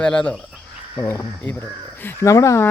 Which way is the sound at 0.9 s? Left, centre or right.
Left.